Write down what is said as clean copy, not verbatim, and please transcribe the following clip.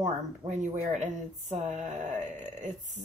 Warm when you wear it, and it's